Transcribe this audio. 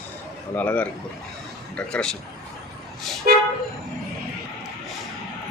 அவ்வளோ அழகாக இருக்குது பாருங்க டெக்கரேஷன்.